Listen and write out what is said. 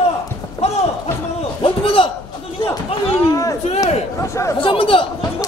바로, 다시 바로. 원투 받아. 던지고, 빨리. 그렇지. 다시 한 번 더.